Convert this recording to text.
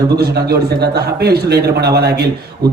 जम्बुकेश्वर डांगेवाडी संघाचा हा best raider म्हणावा लागेल.